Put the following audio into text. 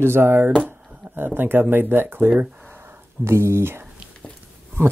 Desired. I think I've made that clear. The